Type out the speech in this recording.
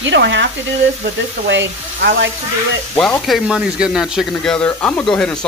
You don't have to do this, but this is the way I like to do it. While K Money's getting that chicken together, I'm gonna go ahead and